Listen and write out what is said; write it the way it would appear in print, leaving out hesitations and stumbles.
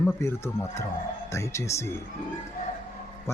పేరుతో మాత్రం దయచేసి.